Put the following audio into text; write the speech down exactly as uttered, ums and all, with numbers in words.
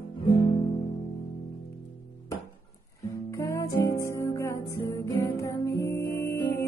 果実が告げた。